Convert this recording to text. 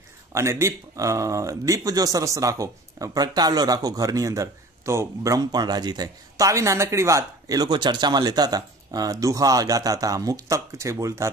અને દીપ જો સરસ રાખો, પ્રગટાવેલો રાખો ઘરની અંદર, તો બ્રહ્મ પણ રાજી થાય. તો આવી નાનકડી વાત એ લોકો ચર્ચામાં લેતા હતા. દુહા ગાતા હતા, મુક્તક છે બોલતા.